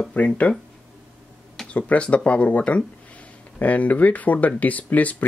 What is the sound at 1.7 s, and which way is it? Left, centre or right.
Speech, left.